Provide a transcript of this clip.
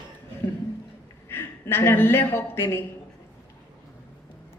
ನಾನು ಅಲ್ಲೇ ಹೋಗ್ತೀನಿ.